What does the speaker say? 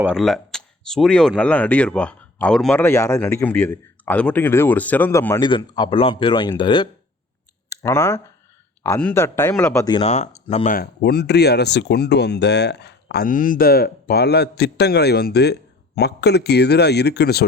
வரல. சூர்யா ஒரு நல்ல நடிகர்ப்பா, அவர் மாதிரிலாம் யாராலும் நடிக்க முடியாது. அது மட்டும் கிடையாது, ஒரு சிறந்த மனிதன் அப்படிலாம் பேர் வாங்கியிருந்தார். ஆனால் அந்த டைமில் பார்த்தீங்கன்னா நம்ம ஒன்றிய அரசு கொண்டு வந்த அந்த பல திட்டங்களை வந்து மக்களுக்கு எதிராக இருக்குன்னு சொல்லி.